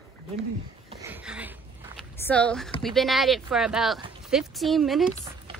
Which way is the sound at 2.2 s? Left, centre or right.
Centre.